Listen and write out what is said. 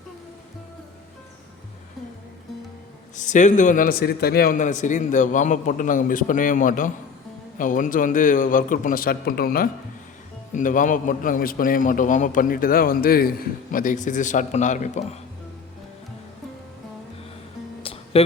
சேர்ந்து வந்தாலும் சரி, தனியாக வந்தாலும் சரி, இந்த வார்ம் அப் மட்டும் நாங்கள் மிஸ் பண்ணவே மாட்டோம். ஒன்ஸ் வந்து ஒர்க் அவுட் பண்ண ஸ்டார்ட் பண்ணுறோம்னா இந்த வார்ம் அப் மட்டும் நாங்கள் மிஸ் பண்ணவே மாட்டோம். வார்ம் அப் பண்ணிட்டு தான் வந்து மற்ற எக்ஸசைஸ் ஸ்டார்ட் பண்ண ஆரம்பிப்போம்.